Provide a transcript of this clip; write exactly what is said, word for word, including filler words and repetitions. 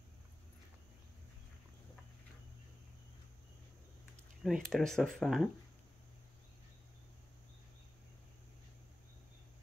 Nuestro sofá.